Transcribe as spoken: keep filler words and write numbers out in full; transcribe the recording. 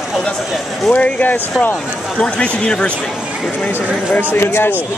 Where are you guys from? George Mason University. George Mason University. You guys,